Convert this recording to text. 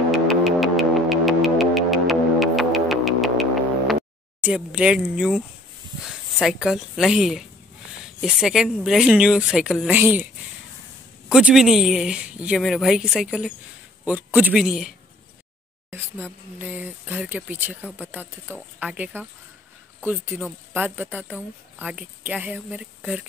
ये brand new cycle नहीं है, ये second brand new cycle नहीं है, कुछ भी नहीं है। ये मेरे भाई की साइकिल है और कुछ भी नहीं है। इसमें अपने घर के पीछे का बता देता हूँ, आगे का कुछ दिनों बाद बताता हूँ आगे क्या है मेरे घर के।